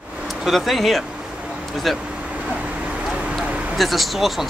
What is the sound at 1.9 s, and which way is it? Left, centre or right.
Speech, centre.